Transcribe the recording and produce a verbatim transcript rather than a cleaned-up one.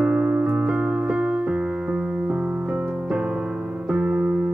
(no speech)